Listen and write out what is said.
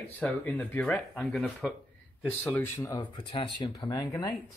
So in the burette, I'm going to put this solution of potassium permanganate.